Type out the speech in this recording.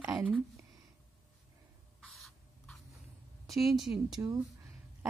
N change into.